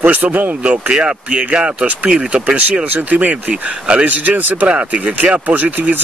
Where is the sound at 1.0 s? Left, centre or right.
Right.